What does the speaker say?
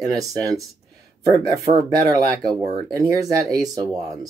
In a sense, for better lack of word. And here's that Ace of Wands.